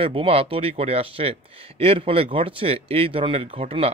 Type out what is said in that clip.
বোমা তৈরি করে আসছে। এর ফলে ঘটছে এই ধরনের ঘটনা।